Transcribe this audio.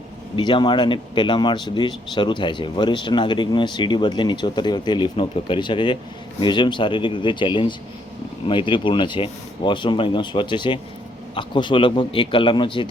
બીજા માળ અને પહેલા માળ સુધી શરૂ થાય છે. વરિષ્ઠ નાગરિકને સીડી બદલે નીચે ઉતરતી વખતે લિફ્ટનો ઉપયોગ કરી શકે છે. મ્યુઝિયમ શારીરિક રીતે ચેલેન્જ મૈત્રીપૂર્ણ છે. વોશરૂમ પણ એકદમ સ્વચ્છ છે. આખો શો લગભગ એક કલાકનો છે.